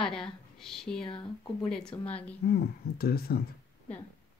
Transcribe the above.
Și cubulețul Maggi. Interesant. Da.